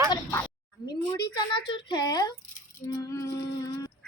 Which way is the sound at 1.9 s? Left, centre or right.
Left.